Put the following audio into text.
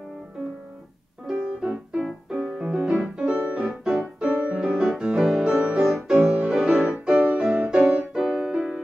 (no speech)